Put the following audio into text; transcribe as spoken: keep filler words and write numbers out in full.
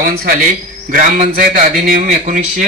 साली ग्रामपंचायत अधिनियम एकोणीसशे.